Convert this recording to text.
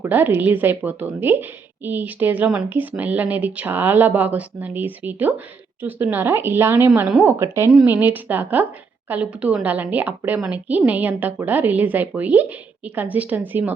కూడా రిలీజ్ అయిపోతుంది. ఈ స్టేజ్లో మనకి స్మెల్ అనేది చాలా బాగా వస్తుందండి ఈ స్వీటు. చూస్తున్నారా, ఇలానే మనము ఒక 10 మినిట్స్ దాకా కలుపుతూ ఉండాలండి. అప్పుడే మనకి నెయ్యి అంతా కూడా రిలీజ్ అయిపోయి ఈ కన్సిస్టెన్సీ.